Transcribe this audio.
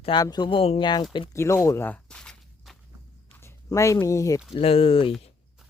3 ชั่วโมงย่างเป็นกิโลล่ะ ไม่มีเห็ดเลย